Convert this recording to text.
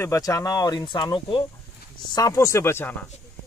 बचाना और इंसानों को सांपों से बचाना।